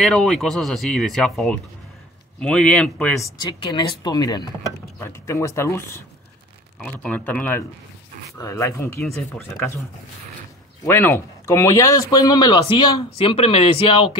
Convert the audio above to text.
Y cosas así, decía fault. Muy bien, pues chequen esto, miren. Aquí tengo esta luz. Vamos a poner también el iPhone 15 por si acaso. Bueno, como ya después no me lo hacía, siempre me decía, ok.